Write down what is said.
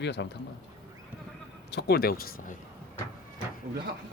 수비가 잘못한 거야. 첫 골 내가 놓쳤어. 아예. 우리.